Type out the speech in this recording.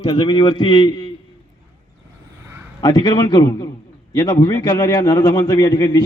त्या जमिनीवरती अतिक्रमण करून यांना भूमिहीन करणाऱ्या नराधमांचा मी या ठिकाणी.